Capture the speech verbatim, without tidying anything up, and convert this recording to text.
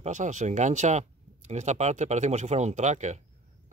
Pasa? Se engancha en esta parte, parece como si fuera un tracker.